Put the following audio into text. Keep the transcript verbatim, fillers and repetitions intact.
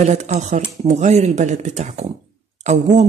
بلد آخر مغاير البلد بتاعكم، أو هو.